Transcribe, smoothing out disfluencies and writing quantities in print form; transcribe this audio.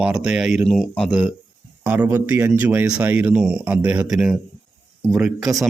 വാർത്തയായിരുന്നു അത്. 65 വയസ്സായിരുന്നു അദ്ദേഹത്തിന്. വൃക്ക.